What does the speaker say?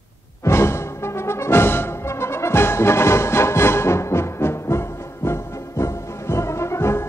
(no speech)